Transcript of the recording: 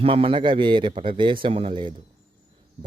బ్రహ్మమనగ వేరే పరదేశమున లేదు.